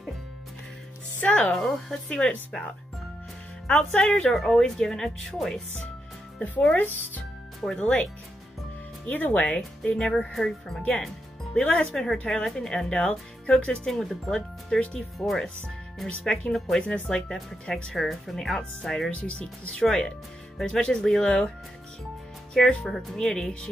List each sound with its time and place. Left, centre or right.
1.2 s speech: centre
3.6 s speech: left
4.0 s speech: centre
6.7 s speech: left
7.6 s speech: centre
9.8 s speech: centre
13.8 s speech: centre
22.5 s speech: centre